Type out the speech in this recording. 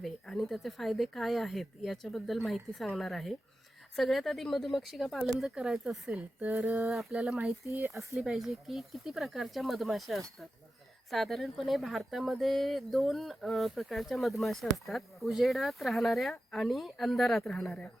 आणि त्याचे फायदे काय आहेत याच्याबद्दल माहिती सांगणार आहे. सगळ्यात आधी मधुमक्षिका पालन जर करायचं असेल तर आपल्याला माहिती असली पाहिजे की किती प्रकारच्या मधमाशा असतात. साधारणपणे भारतामध्ये दोन प्रकारच्या मधमाशा असतात, उजेडात राहणाऱ्या आणि अंधारात राहणाऱ्या.